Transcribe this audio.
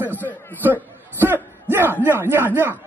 Se, se, se, nya, nya, nya, nya.